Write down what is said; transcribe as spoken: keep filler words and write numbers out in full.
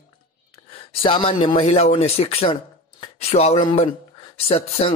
સામાન્ય મહિલાઓને શિક્ષણ, સ્વાવલંબન, સત્સંગ.